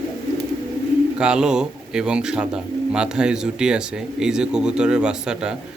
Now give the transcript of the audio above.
কালো এবং সাদা, মাথায় জুটি আছে। এই যে কবুতরের বাচ্চাটা।